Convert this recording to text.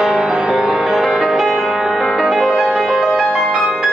(no speech)